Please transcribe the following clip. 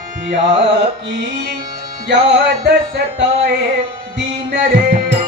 पिया की याद सताए दिन रे.